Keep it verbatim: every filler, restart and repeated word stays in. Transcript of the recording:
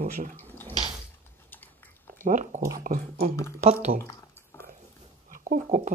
Уже. Морковку. Угу. Потом. Морковку.